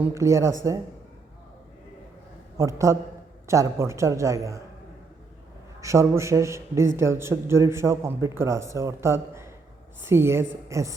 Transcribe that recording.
Clear আছে, অর্থাৎ 4 পর্চার জায়গা। সর্বশেষ ডিজিটাল জরিপ সহ কমপ্লিট করা আছে, অর্থাৎ CS।